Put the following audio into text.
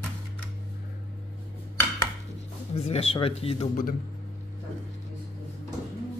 Взвешивать еду будем. Так, я сюда.